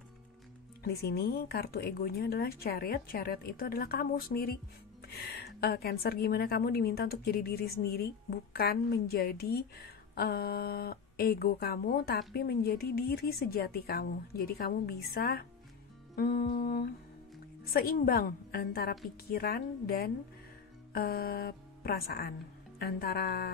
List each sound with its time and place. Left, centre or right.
0.8 s a woman's voice: left